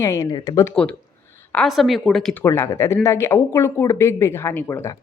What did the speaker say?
ಏನಿರುತ್ತೆ ಬದುಕೋದು, ಆ ಸಮಯ ಕೂಡ ಕಿತ್ಕೊಳ್ಳಲಾಗುತ್ತೆ. ಅದರಿಂದಾಗಿ ಅವುಗಳು ಕೂಡ ಬೇಗ ಬೇಗ ಹಾನಿಗೊಳಗಾಗ್ತವೆ.